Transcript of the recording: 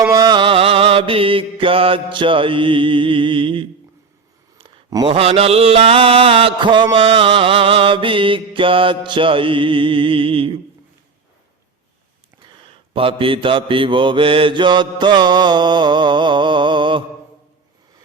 ক্ষমা ভিক্ষা চাই। মহান আল্লাহ, ক্ষমা ভিক্ষা চাই। পাপি তাপি ভবে যত।